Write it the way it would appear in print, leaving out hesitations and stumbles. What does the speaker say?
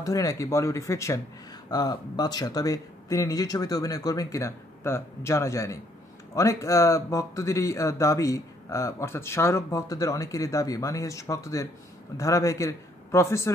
ধরে নাকি বলিউডে ফিরছেন বাদশা। তবে তিনি নিজের ছবিতে অভিনয় করবেন কিনা তা জানা যায়নি। অনেক ভক্তদেরই দাবি, অর্থাৎ শাহরুখ ভক্তদের অনেকেরই দাবি, মানি হেস্ট ভক্তদের ধারাবাহিকের প্রফেসর।